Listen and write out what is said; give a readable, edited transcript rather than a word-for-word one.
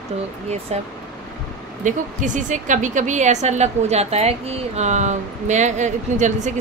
तो ये सब देखो, किसी से कभी कभी ऐसा लक हो जाता है कि मैं इतनी जल्दी से।